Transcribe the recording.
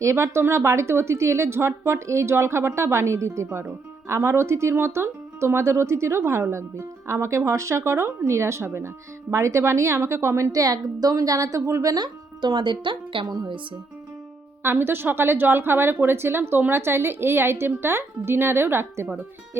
এবার তোমরা বাড়িতে অতিথি এলে ঝটপট এই জলখাবারটা বানিয়ে দিতে পারো। আমার অতিথির মতন তোমাদের অতিথিরও ভালো লাগবে। আমাকে ভরসা করো, নিরাশ হবে না। বাড়িতে বানিয়ে আমাকে কমেন্টে একদম জানাতে ভুলবে না তোমাদেরটা কেমন হয়েছে। আমি তো সকালে জল খাবারে করেছিলাম, তোমরা চাইলে এই আইটেমটা ডিনারেও রাখতে পারো।